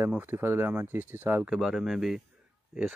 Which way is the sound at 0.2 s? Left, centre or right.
Right.